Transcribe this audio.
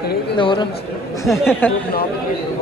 இந்த ஒரு.